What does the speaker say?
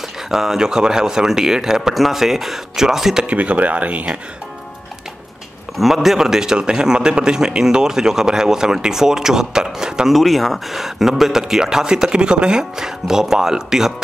जो खबर है वो 78 है। पटना से 84 तक की भी खबरें आ रही हैं। मध्य प्रदेश चलते हैं। मध्य प्रदेश में इंदौर से जो खबर है वो 74, 74, तंदूरी यहाँ 90 तक की, 88 तक की भी खबरें हैं। भोपाल 73।